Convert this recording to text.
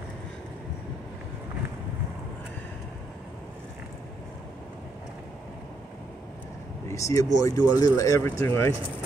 You see a boy do a little everything, right?